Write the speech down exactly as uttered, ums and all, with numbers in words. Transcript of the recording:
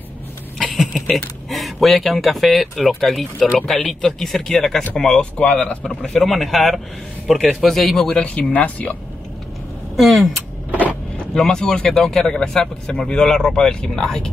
Voy aquí a un café localito, localito, aquí cerquita de la casa, como a dos cuadras. Pero prefiero manejar porque después de ahí me voy a ir al gimnasio. Mm. Lo más seguro es que tengo que regresar porque se me olvidó la ropa del gimnasio. Ay, qué